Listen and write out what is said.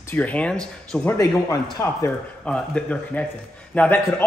to your hands. So when they go on top, they're connected. Now that could